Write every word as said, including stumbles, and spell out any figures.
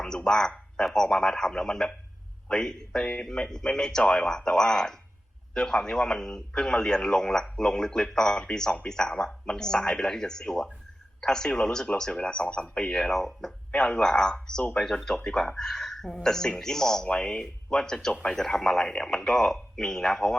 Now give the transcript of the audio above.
ำดูบ้างแต่พอมามาทำแล้วมันแบบ เฮ้ยไม่ไม่ไม่ไม่ joy ว่ะแต่ว่า ด้วยความที่ว่ามันเพิ่งมาเรียนลงหลักลงลึกๆตอนปีสองปีสามอ่ะมันสายไปแล้วที่จะซิ่วอ่ะ ถ้าซิ่วเรารู้สึกเราเสียเวลาสองสามปีเลยเราไม่เอาดีกว่าอ่ะสู้ไปจนจบดีกว่า แต่สิ่งที่มองไว้ว่าจะจบไปจะทำอะไรเนี่ยมันก็มีนะเพราะว่า